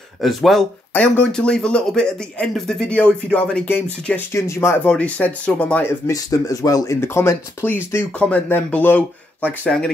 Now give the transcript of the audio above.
as well. I am going to leave a little bit at the end of the video if you do have any game suggestions. You might have already said some, I might have missed them as well in the comments. Please do comment them below. Like I say, I'm going to